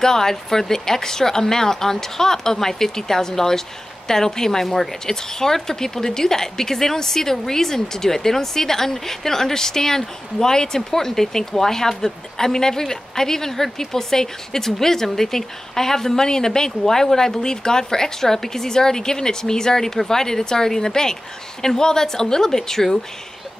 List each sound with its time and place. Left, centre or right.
0.0 s a woman's voice: centre